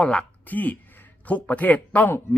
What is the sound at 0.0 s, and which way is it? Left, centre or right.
Speech, centre.